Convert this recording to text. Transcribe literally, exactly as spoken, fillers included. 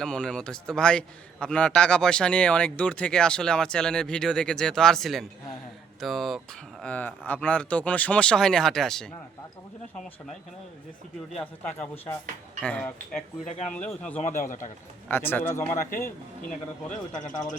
মনের মতো হয়েছে। তো ভাই, আপনারা টাকা পয়সা নিয়ে অনেক দূর থেকে আসলে আমার চ্যানেলের ভিডিও দেখে যেহেতু আসছিলেন, হ্যাঁ হ্যাঁ তো আহ, আপনার তো কোনো সমস্যা হয়নি হাটে আসে? না না, টাকা পয়সা নিয়ে সমস্যা নাই। এখানে যে সিকিউরিটি আছে, টাকা পয়সা হ্যাঁ। আহ, এক কোটি টাকা আনলে ওইখানে জমা দেওয়া যায় টাকাটা। আচ্ছা, এখানে ওরা জমা রাখে, কেনাকাটার পরে ওই টাকাটা আবার।